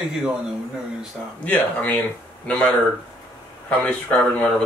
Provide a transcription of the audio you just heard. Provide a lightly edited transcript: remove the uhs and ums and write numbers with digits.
Keep going though. We're never gonna stop. Yeah, I mean, no matter how many subscribers, no matter what.